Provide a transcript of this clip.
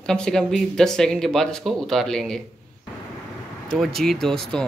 कम से कम भी 10 सेकंड के बाद इसको उतार लेंगे। तो जी दोस्तों,